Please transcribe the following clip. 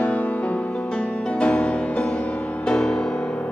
(no speech)